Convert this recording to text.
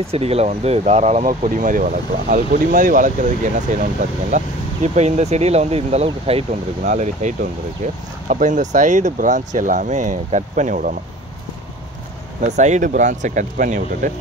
செடிகளை வந்து தாராளமாக கொடி மாதிரி வளர்க்கலாம். அது கொடி மாதிரி வளர்க்குறதுக்கு என்ன செய்யணும்னு பார்த்தீங்கன்னா, இப்போ இந்த செடியில் வந்து இந்த அளவுக்கு ஹைட் வந்திருக்கு, 4 அடி ஹைட் வந்திருக்கு. அப்போ இந்த சைடு பிரான்ச் எல்லாமே கட் பண்ணி விடணும். இந்த சைடு பிரான்ச்சை கட் பண்ணி விட்டுட்டு